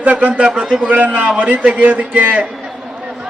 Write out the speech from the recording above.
ಇರ್ತಕ್ಕಂಥ ಪ್ರತಿಭೆಗಳನ್ನ ಹೊರ ತೆಗೆಯೋದಕ್ಕೆ.